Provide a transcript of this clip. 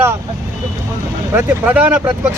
ప్రధాన ప్రతిపక్ష.